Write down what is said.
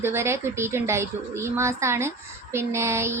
ഇതുവരെ കിട്ടിയിട്ടുണ്ടായിട്ടു. ഈ മാസമാണ് പിന്നെ ഈ.